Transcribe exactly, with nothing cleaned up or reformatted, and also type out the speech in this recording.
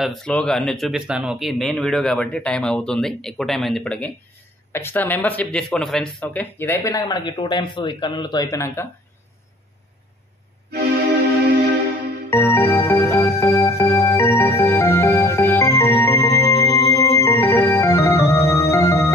స్లోగా అన్ని చూపిస్తాను. Okay, main video కాబట్టి టైం అవుతుంది, ఎక్కువ టైం అయింది ఇప్పటికి. ఖచ్చితంగా మెంబర్షిప్ తీసుకోండి ఫ్రెండ్స్. ఓకే, ఇది అయిపోయినాక మనకి టూ టైమ్స్ ఈ కన్నులతో అయిపోయినాక.